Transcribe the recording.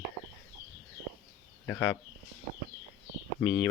นะครับ มี